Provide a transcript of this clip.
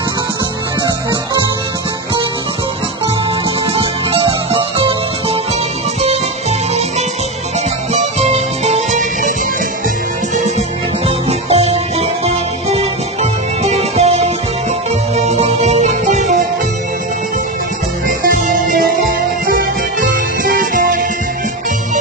(no speech)